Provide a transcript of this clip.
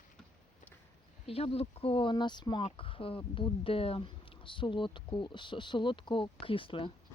Яблуко на смак буде солодко-кисле.